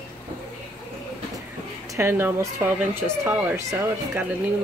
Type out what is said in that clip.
10, almost 12 inches taller, so it's got a new